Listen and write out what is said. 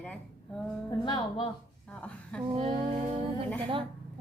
ได้ เพิ่นเว้าบ่ โอ้ เพิ่นก็เนาะ